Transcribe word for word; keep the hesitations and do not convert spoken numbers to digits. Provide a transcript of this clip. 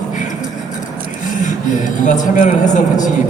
예, 누가 참여를 해서 배치기.